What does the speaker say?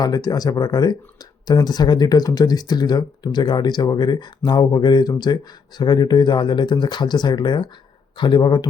आले ते अशा प्रकारे. त्यानंतर सगळ्या डिटेल तुमच्या दिसतील तिथं, तुमच्या गाडीचं वगैरे नाव वगैरे, तुमचे सगळ्या डिटेल इथं आलेलं आहे. त्यांच्या खालच्या साईडला या, खाली बघा.